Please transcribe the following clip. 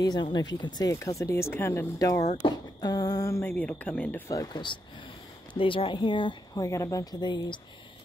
I don't know if you can see it because it is kind of dark. Maybe it'll come into focus. These right here, we got a bunch of these.